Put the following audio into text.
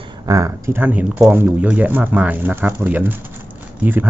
ที่ท่านเห็นกองอยู่เยอะแยะมากมายนะครับเหรียญ25